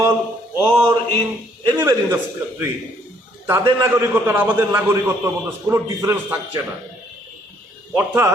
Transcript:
Or in anywhere in the country, তাদের নাগরিকত্ব আর আমাদের নাগরিকত্বের মধ্যে কোনো ডিফারেন্স থাকছে না। অর্থাৎ।